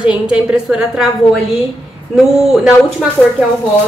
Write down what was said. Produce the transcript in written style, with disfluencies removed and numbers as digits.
Gente, a impressora travou ali na última cor, que é o rosa.